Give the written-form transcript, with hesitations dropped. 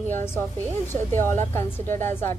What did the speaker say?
Years of age, they all are considered as